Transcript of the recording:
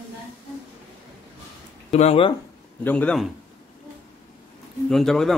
ᱵᱟᱝ ᱡᱚᱢ ᱠᱮᱫᱟᱢ? ᱡᱚᱢ ᱪᱟᱵᱟ ᱠᱮᱫᱟᱢ?